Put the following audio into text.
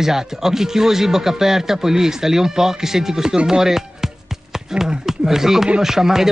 Esatto, occhi chiusi, bocca aperta, poi lì sta lì un po' che senti questo rumore. Così, come uno sciamano. E.